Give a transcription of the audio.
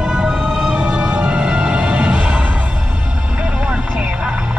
Good work, team.